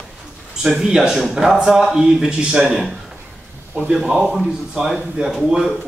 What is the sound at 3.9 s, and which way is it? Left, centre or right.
Speech, centre.